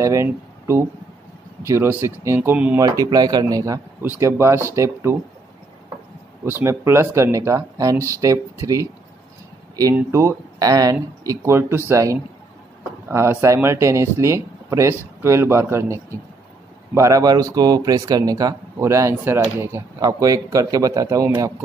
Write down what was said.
7206, इनको मल्टीप्लाई करने का। उसके बाद स्टेप 2 उसमें प्लस करने का and step 3 into and equal to sign simultaneously press 12 बार करने की, 12 बार उसको प्रेस करने का और आंसर आ जाएगा। आपको एक करके बताता हूँ मैं आपको।